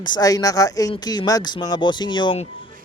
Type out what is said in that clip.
Ay naka Enkei mags mga bossing, yung